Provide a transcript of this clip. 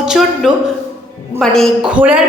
প্রচণ্ড মানে ঘোরার।